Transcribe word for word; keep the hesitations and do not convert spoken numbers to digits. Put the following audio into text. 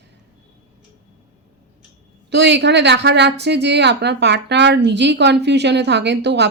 তো এখানে দেখা যাচ্ছে যে আপনার পার্টনার নিজেই কনফিউশনে থাকেন, তো।